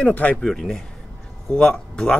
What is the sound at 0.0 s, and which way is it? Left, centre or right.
Speech, centre.